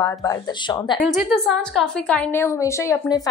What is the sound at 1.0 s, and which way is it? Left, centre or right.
A woman's voice, centre.